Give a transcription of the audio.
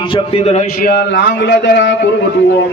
શક્તિધરસ્ય લાંગલધરા કુર્વતુ.